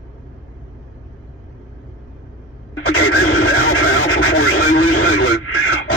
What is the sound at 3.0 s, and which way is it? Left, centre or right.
Radio, left.